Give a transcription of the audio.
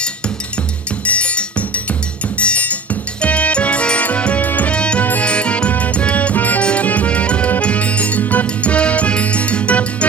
(no speech)